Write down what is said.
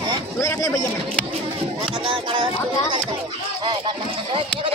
তুলে কাটলে বইয়ে না।